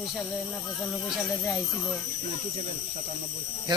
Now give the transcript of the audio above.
সালে না 95 সালে যে আইছিল। 97।